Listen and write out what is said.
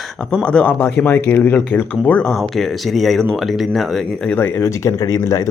അപ്പം അത് ആ ബാഹ്യമായ കേൾവികൾ കേൾക്കുമ്പോൾ ആ ഓക്കെ ശരിയായിരുന്നു, അല്ലെങ്കിൽ ഇന്ന ഇത് യോജിക്കാൻ കഴിയുന്നില്ല, ഇത്.